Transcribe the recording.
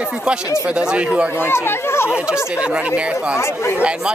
A few questions for those of you who are going to be interested in running marathons. And my